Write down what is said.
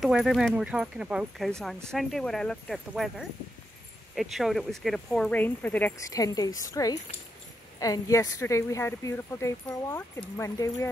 The weathermen were talking about, because on Sunday when I looked at the weather, it showed it was going to pour rain for the next 10 days straight. And yesterday we had a beautiful day for a walk, and Monday we had